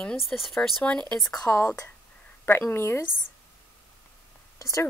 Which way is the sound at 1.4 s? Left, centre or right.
Left.